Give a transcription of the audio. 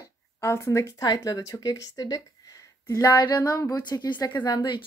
Altındaki tight'la da çok yakıştırdık. Dilara'nın bu çekilişle kazandığı iki